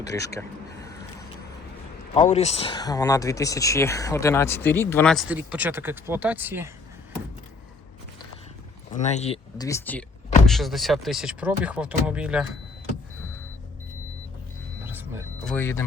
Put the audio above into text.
Трішки. Ауріс, вона 2011 рік, 12 рік початок експлуатації. В неї 260 тисяч пробіг в автомобіля. Зараз ми виїдемо.